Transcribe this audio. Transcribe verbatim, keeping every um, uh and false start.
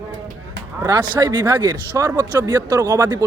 রাজশাহী বিভাগের সর্বোচ্চ বৃহত্তর গবাদি।